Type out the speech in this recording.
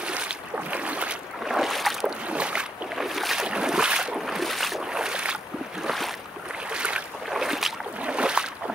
(no speech)